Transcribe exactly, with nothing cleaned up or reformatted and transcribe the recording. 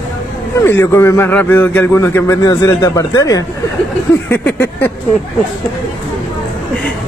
Emilio come más rápido que algunos que han venido a hacer el taparteria.